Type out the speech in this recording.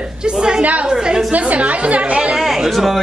Just say No, listen, I was actually. There's another.